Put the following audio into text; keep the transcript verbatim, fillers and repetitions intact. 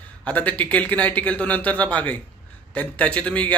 आता ते टिकेल की नाही टिकेल तो नंतरचा भाग आहे. त्या त्याची तुम्ही.